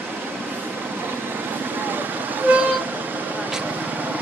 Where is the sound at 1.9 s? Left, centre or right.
Right.